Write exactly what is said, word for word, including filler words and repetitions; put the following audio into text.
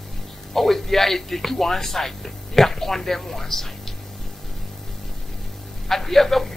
Always biara yɛ take one side ne yɛ condemn one side. Adeɛ bɛ.